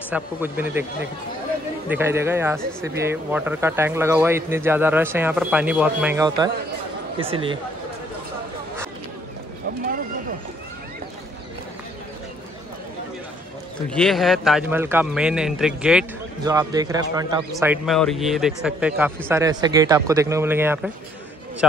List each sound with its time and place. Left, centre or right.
0.1 s speech: centre
1.9 s speech: centre
13.8 s speech: centre